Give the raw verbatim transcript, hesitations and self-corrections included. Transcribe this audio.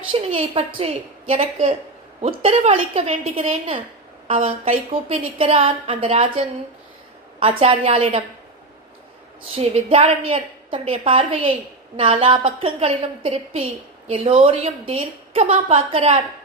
தட்சிணையை பற்றி எனக்கு உத்தரவு அளிக்க வேண்டுகிறேன்னு அவன் கைகூப்பி நிற்கிறான் அந்த ராஜன் ஆச்சாரியாலிடம். ஸ்ரீ வித்யாரண்யர் தன்னுடைய பார்வையை நாலா பக்கங்களிலும் திருப்பி எல்லோரையும் தீர்க்கமா பார்க்கிறார்.